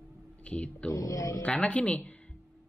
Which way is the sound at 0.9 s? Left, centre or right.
Left.